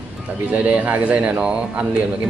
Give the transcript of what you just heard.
Tại vì dây đây, hai cái dây này nó ăn liền với cái.